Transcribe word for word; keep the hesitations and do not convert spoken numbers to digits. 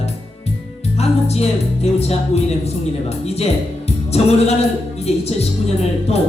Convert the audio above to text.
한국 지엠 대우차 우인의 구송인의 밤, 이제 저물어가는 이제 이천십구 년을 또.